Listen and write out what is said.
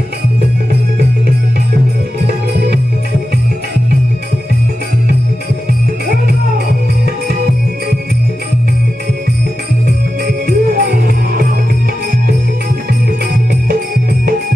(no speech)